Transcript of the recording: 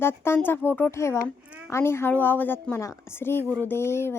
दत्तांचा photo ठेवा आणि हळू आवाजात म्हणा, श्री गुरुदेव.